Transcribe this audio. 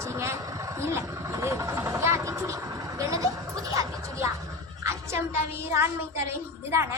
இல்லை, இது புதிய ஆத்திச்சூடி. என்னது புதிய ஆத்திச்சூடியா? அச்சம் தவிர ஆண்மை தருவேன், இதுதானே?